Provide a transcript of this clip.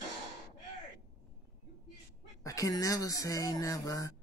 I can never say never.